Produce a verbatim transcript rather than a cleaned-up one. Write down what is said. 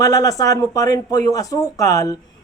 Malalasahan mo pa rin po yung asukal.